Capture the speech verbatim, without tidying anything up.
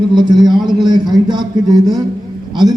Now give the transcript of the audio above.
ചില ആളുകളെ ഹൈജാക്ക് ചെയ്ത് അതിന്.